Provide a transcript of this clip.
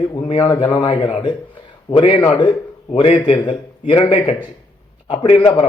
உண்மையான ஜனநாயக நாடு, ஒரே நாடு, ஒரே தேர்தல், இரண்டே கட்சி, அப்படி இருந்தால் பரவாயில்ல.